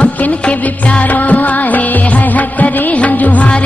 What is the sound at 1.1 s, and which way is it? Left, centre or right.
Music of bollywood, left.